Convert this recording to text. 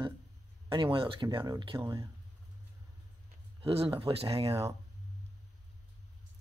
Any one of those came down, it would kill me. So this isn't a place to hang out.